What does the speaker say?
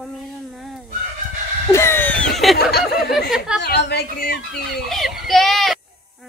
Comido nada. No, hombre, Cristi. ¿Qué?